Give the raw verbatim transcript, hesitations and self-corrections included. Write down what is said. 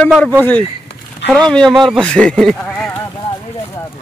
मार पसी हरामी मार पसी।